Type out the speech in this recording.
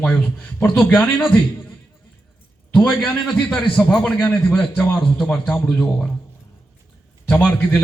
આવ્યો છું. પણ તું જ્ઞાની નથી, તું જ્ઞાની નથી, તારી સભા પણ જ્ઞાની નથી. બધા ચમાર છો, ચમાર, ચામડું જોવા વાળા. ચમાર કીધી.